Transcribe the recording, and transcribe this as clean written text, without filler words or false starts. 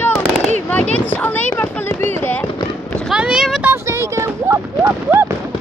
Zo, maar dit is alleen maar van de buren, hè. Ze gaan weer wat afsteken. Woep, woep, woep.